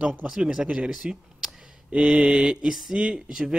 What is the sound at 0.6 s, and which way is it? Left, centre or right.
Speech, right.